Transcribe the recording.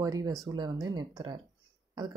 வரி வசூலை வந்து நிறுத்துறார். அதுக்கு.